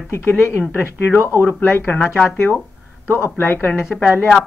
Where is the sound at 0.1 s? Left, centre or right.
Left.